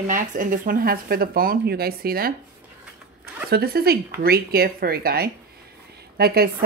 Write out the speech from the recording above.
Max, and this one has for the phone. You guys see that? So this is a great gift for a guy. Like I said,